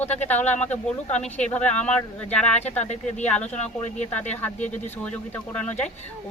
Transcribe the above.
থাকে তাহলে আমাকে বলুক, আমি সেইভাবে আমার যারা আছে তাদেরকে দিয়ে আলোচনা করে দিয়ে তাদের হাত দিয়ে যদি সহযোগিতা করানো যায়।